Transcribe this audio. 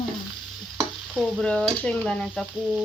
खोबरं, शेंगदाण्याचा कूट.